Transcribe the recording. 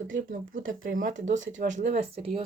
Потрібно буде приймати досить важливе, серйозне.